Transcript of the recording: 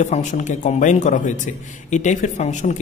ফাংশনকে কম্বাইন করা হয়েছে, এই টাইপের ফাংশনকে।